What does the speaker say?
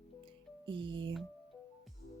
І.